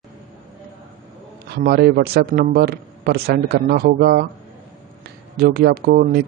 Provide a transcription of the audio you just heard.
हमारे WhatsApp number पर send करना होगा, जो कि आपको।